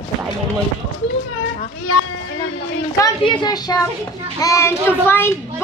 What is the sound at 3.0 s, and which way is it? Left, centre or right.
A child's voice, centre.